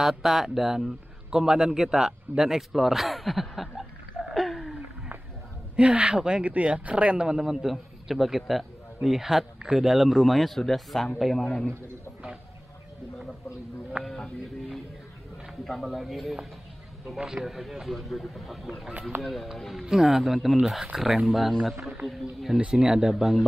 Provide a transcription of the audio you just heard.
Wisata dan komandan kita dan explore. Ya pokoknya gitu ya, keren teman-teman tuh. Coba kita lihat ke dalam rumahnya sudah sampai mana nih. Jadi tempat di mana perlindungan diri, ditambah lagi nih rumah biasanya buat jadi tempat doa juga ya. Nah teman-teman, udah keren banget. Dan di sini ada bank.